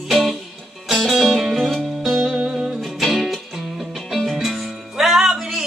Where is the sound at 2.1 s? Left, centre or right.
Centre.